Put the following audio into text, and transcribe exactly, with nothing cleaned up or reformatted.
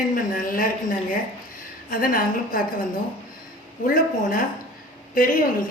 நல்லா இருக்குன்னாங்க. அதை நாங்களும் பார்க்க வந்தோம். உள்ளே போனால் பெரியவங்களுக்கு.